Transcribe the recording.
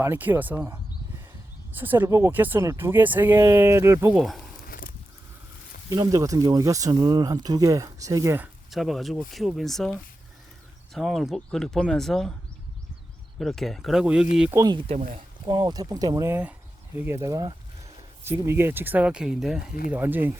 많이 키워서 수세를 보고 개순을 2개, 3개를 보고, 이놈들 같은 경우는 개순을 한 2개, 3개 잡아 가지고 키우면서 상황을 보면서 그렇게. 그리고 여기 꽁이기 때문에, 꽁하고 태풍 때문에 여기에다가 지금 이게 직사각형인데 여기 완전히.